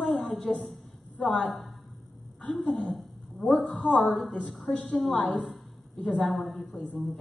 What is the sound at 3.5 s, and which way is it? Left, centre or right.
Speech, centre.